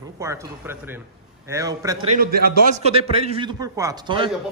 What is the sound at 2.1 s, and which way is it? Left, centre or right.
A man's voice, right.